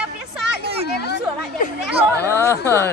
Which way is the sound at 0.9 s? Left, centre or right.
Left.